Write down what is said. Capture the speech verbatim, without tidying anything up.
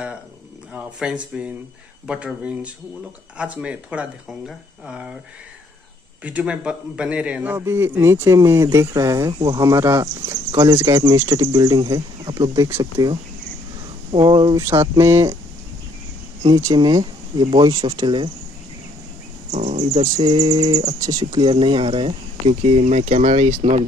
French bean, butter beans, वो लोग आज मैं थोड़ा दिखाऊंगा और वीडियो में बने रहना। अभी नीचे में देख रहा है वो हमारा कॉलेज का एडमिनिस्ट्रेटिव बिल्डिंग है, आप लोग देख सकते हो। और साथ में नीचे में ये बॉयज हॉस्टल है। इधर से अच्छे से क्लियर नहीं आ रहा है क्योंकि मैं camera is not.